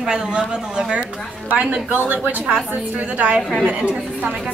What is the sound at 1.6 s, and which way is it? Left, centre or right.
Speech, right.